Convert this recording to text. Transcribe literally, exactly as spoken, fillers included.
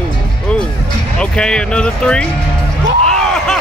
Ooh, okay, another three.